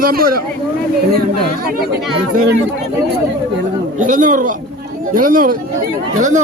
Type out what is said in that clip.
50 രൂപ. 700 രൂപ. 700, 700.